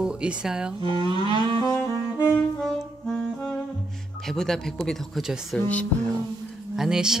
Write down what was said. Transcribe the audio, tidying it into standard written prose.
있어요. 배보다 배꼽이 더 커졌을 싶어요. 아내.